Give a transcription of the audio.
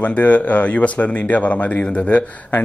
வந்து யூஎஸ்ல இருந்து இந்தியா வர மாதிரி இருந்தது. அண்ட்